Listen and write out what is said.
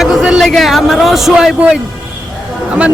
কাগজের লেগে আমার অসহায় বোন আমার।